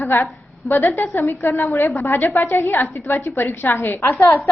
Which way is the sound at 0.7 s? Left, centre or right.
Left.